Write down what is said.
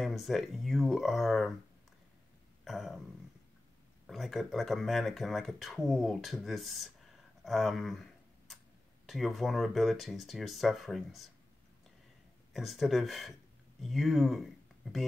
That you are like a mannequin, like a tool to this, to your vulnerabilities, to your sufferings. Instead of you being